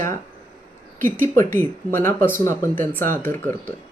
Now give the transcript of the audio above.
किती पटीत मनापासून आपण त्यांचा आदर करतोय.